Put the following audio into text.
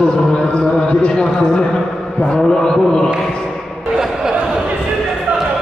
Z numerem 19 Karol Borowiec.